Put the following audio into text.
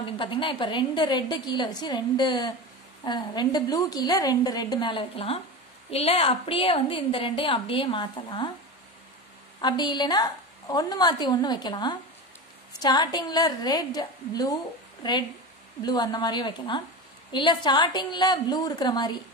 அப்படின்னு பார்த்தீங்கன்னா, இப்போ ரெண்டு ரெட்டு கீழே வச்சு ரெண்டு ப்ளூ கீழே ரெண்டு ரெட்டு மேலே வைக்கலாம். இல்லை அப்படியே வந்து இந்த ரெண்டையும் அப்படியே மாற்றலாம். அப்படி இல்லைன்னா ஒன்று மாற்றி ஒன்று வைக்கலாம். ஸ்டார்டிங்கில் red blue red blue அந்த மாதிரியும் வைக்கலாம். இல்லை ஸ்டார்டிங்கில் ப்ளூ இருக்கிற மாதிரி.